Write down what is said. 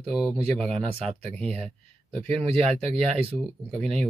तो मुझे भगाना 60 तक ही है। तो फिर मुझे आज तक यह इशू कभी नहीं।